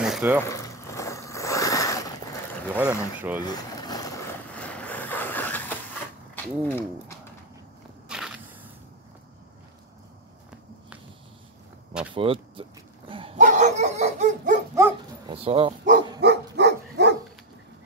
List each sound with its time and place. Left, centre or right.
0.0 s a sound: centre
0.4 s zipper: centre
2.7 s speech: centre
3.4 s boat: centre
4.6 s vehicle: centre
6.3 s speech: centre
8.1 s walk: centre
12.1 s speech: right
13.1 s dog: right
14.8 s dog: centre
15.3 s speech: right
16.2 s dog: right